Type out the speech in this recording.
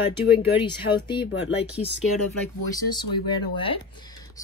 Doing good, he's healthy, but like he's scared of like voices, so he ran away.